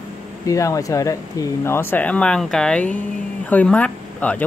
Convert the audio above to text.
Đi ra ngoài trời đấy thì nó sẽ mang cái hơi mát ở trong.